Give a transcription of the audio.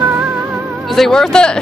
Is he worth it?